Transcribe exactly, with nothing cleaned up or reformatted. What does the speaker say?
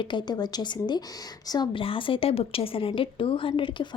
అయితే వచ్చేసింది. So brass అయితే బుక్ చేశానండి. టూ హండ్రెడ్కి.